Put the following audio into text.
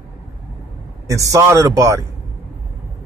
Inside of the body.